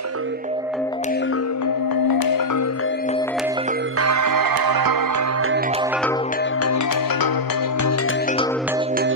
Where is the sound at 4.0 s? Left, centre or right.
Right.